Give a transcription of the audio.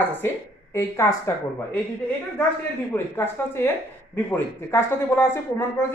আছে, এই কাজটা করবা। এই দুইটা, এটা জাস্ট এর বিপরীত, কাজটা হচ্ছে এর বিপরীত। কাজটাতে বলা আছে প্রমাণ করা।